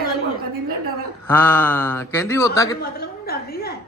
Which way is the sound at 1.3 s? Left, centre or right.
Centre.